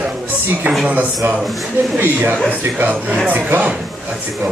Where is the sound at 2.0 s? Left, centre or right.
Right.